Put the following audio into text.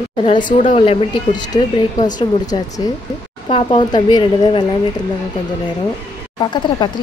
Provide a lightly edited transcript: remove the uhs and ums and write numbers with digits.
அதனால் சூடாக ஒரு லெமன் டீ குடிச்சிட்டு பிரேக்ஃபாஸ்ட்டும் முடிச்சாச்சு. பாப்பாவும் தம்பியும் ரெண்டு பேரும் விளாண்டுட்டு இருந்தாங்க கொஞ்சம் நேரம். பக்கத்தில்.